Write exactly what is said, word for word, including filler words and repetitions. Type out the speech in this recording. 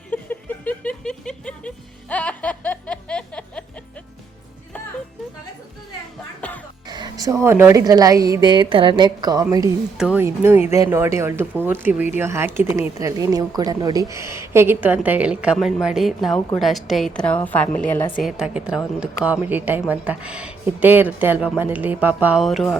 So ನೋಡಿದ್ರಲ್ಲ, ಇದೇ ಥರನೇ ಕಾಮಿಡಿ ಇತ್ತು. ಇನ್ನೂ ಇದೆ ನೋಡಿ, ಅವಳದು ಪೂರ್ತಿ ವಿಡಿಯೋ ಹಾಕಿದ್ದೀನಿ ಇದರಲ್ಲಿ. ನೀವು ಕೂಡ ನೋಡಿ ಹೇಗಿತ್ತು ಅಂತ ಹೇಳಿ ಕಮೆಂಟ್ ಮಾಡಿ. ನಾವು ಕೂಡ ಅಷ್ಟೇ ಈ ಥರ ಫ್ಯಾಮಿಲಿ ಎಲ್ಲ ಸೇರಿದಾಗ ಈ ಥರ ಒಂದು ಕಾಮಿಡಿ ಟೈಮ್ ಅಂತ ಇದ್ದೇ ಇರುತ್ತೆ ಅಲ್ವಾ ಮನೇಲಿ. ಪಾಪ ಅವರು.